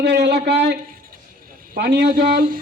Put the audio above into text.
এলাকায় পানীয় জল।